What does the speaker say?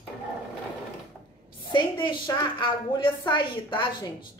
Sem deixar a agulha sair, tá, gente?